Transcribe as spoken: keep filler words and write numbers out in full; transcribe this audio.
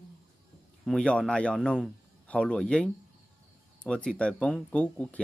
Mù giò nà giò nông hậu lụa dính. Và chỉ tại bông cú cú.